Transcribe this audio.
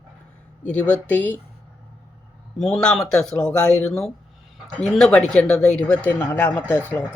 23-ാമത്തെ ശ്ലോകമായിരുന്നു. ഇന്ന് പഠിക്കേണ്ടത് 24-ാമത്തെ ശ്ലോകം.